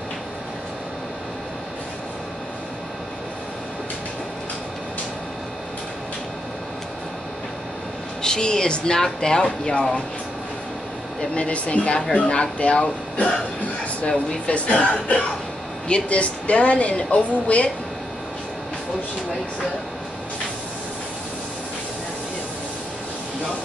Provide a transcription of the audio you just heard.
She is knocked out, y'all. That medicine got her knocked out. So we just get this done and over with before she wakes up. That's it. No.